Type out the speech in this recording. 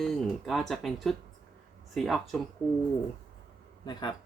งก็จะเป็นชุด สีออกชมพู นะครับ